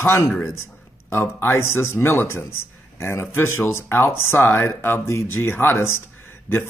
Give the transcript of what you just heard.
Hundreds of ISIS militants and officials outside of the jihadist.